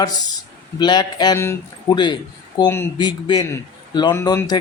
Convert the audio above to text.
Black and Hood Co, Big Ben, London.